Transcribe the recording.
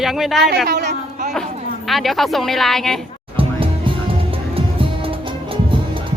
ยังไม่ได้แบบ อ่ะเดี๋ยวเขาส่งในไลน์ไง ทำไม